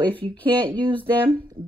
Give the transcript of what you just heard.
If you can't use them,